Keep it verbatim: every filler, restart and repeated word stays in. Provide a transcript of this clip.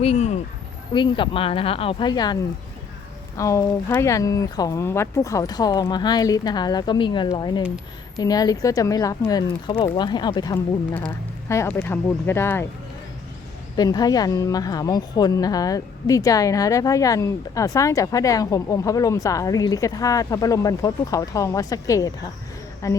วิ่งวิ่งกลับมานะคะ เอาผ้ายัน เอาผ้ายันของวัดภูเขาทองมาให้ลิศนะคะ แล้วก็มีเงินร้อยหนึ่งทีนี้ลิศก็จะไม่รับเงิน เขาบอกว่าให้เอาไปทำบุญนะคะ ให้เอาไปทำบุญก็ได้ เป็นผ้ายันมหามงคลนะคะ ดีใจนะคะ ได้ผ้ายันสร้างจากผ้าแดงห่มองค์พระบรมสารีริกธาตุพระบรมบรรพตภูเขาทองวัดสะเกตค่ะ อันนี้